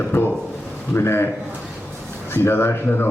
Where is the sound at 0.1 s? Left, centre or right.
Left.